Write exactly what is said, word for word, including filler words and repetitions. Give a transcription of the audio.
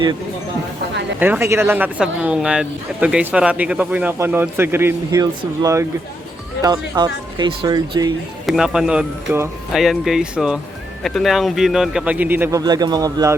Ay, makikita lang natin sa bungad. Ito guys, parati ko to pinapanood sa Green Hills Vlog. Shout out kay Sir Jay. Pinapanood ko. Ayan guys, oh. Ito na ang view nun kapag hindi nagbablog ang mga vlog.